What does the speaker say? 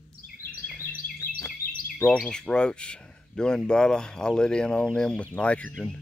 Brussels sprouts doing better. I let in on them with nitrogen.